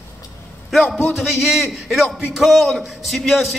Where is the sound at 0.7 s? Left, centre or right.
Centre.